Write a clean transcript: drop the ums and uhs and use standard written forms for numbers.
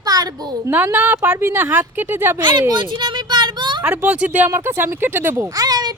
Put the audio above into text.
পারবো। না না, পারবি না, হাত কেটে যাবে। আরে বলছি না আমি পারবো। আরে বলছি দে আমার কাছে, আমি কেটে দেবো। আরে আমি।